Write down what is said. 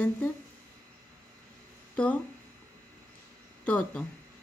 To, toto.